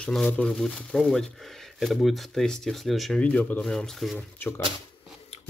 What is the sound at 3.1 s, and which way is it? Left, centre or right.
Speech, left.